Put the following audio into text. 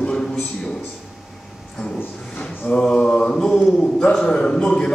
Только усилилась. Вот. Ну, даже многие